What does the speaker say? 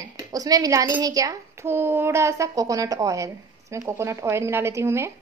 उसमें मिलानी है क्या, थोड़ा सा कोकोनट ऑयल। इसमें कोकोनट ऑयल मिला लेती हूँ मैं।